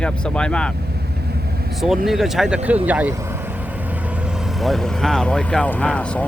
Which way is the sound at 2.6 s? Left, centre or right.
Right.